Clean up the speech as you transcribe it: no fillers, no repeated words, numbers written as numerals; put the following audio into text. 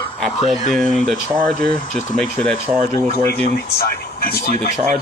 I plugged in the charger just to make sure that charger was working. You can see the charger.